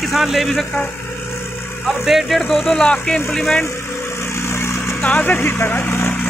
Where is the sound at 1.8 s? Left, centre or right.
Centre.